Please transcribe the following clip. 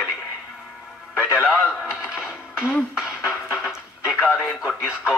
लिए। बेटे लाल, दिखा दे इनको डिस्को।